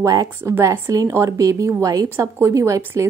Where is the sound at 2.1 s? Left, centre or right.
Right.